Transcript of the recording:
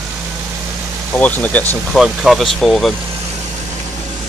I was going to get some chrome covers for them.